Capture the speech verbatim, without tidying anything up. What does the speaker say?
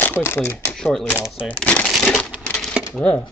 Quickly, shortly, I'll say. Ugh.